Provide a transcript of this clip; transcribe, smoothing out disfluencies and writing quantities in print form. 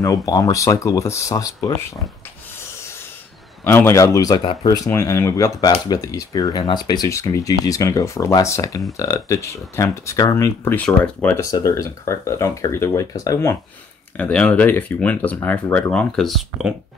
No bomber cycle with a sus bush. Like, I don't think I'd lose like that personally. And we got the Bass, we got the E-Spear, and that's basically just going to be GG's going to go for a last second ditch attempt Skarmy. Pretty sure what I just said there isn't correct, but I don't care either way because I won. And at the end of the day, if you win, it doesn't matter if you're right or wrong, because, well,